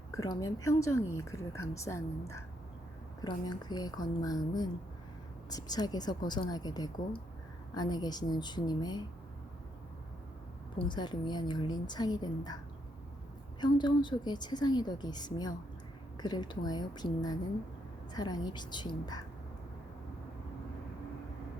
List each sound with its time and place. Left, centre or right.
0.1 s speech: centre
10.8 s a woman's voice: centre
13.6 s speech: centre